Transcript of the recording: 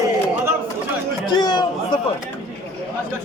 2-0.